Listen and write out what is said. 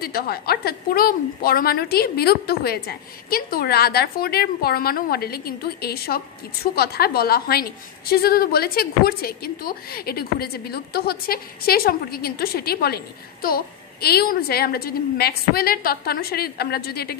হয়, অর্থাৎ পুরো পরমাণুটি বিলুপ্ত হয়ে যায়। কিন্তু রাদারফোর্ডের পরমাণু মডেলে কিন্তু এইসব কিছু কথা বলা হয়নি। সে শুধু বলেছে ঘুরছে, কিন্তু এটি ঘুরে যে বিলুপ্ত হচ্ছে সেই সম্পর্কে কিন্তু সেটি বলেনি। তো এই অনুযায়ী আমরা যদি ম্যাক্সওয়েলের তত্ত্বানুসারে আমরা যদি এটাকে